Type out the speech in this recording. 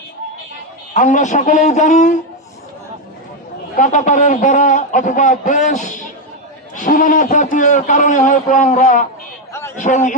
আমরা সকলেই জানি কাঁটাতারের বেড়া অথবা দেশ সীমানা প্রাচীরের কারণে হয়তো আমরা সেই।